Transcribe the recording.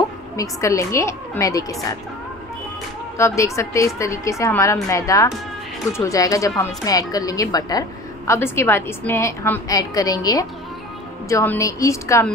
Mix कर लेंगे मैदे के साथ। तो आप देख सकते हैं इस तरीके से हमारा मैदा कुछ हो जाएगा जब हम इसमें ऐड कर लेंगे बटर। अब इसके बाद इसमें हम ऐड करेंगे जो हमने ईस्ट का